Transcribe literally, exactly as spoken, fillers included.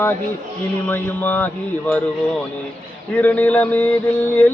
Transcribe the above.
இனிமையுமாகி வருவோனே. இருநிலமீதில்.